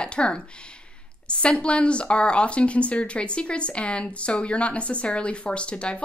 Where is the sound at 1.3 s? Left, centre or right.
Left.